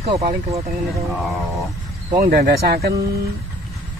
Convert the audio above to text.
Kok paling kiwa tengen niku. Oh. Wong ndandasaken.